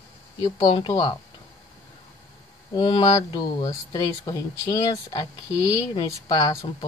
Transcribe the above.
E o ponto alto. Uma, duas, três correntinhas aqui no espaço, um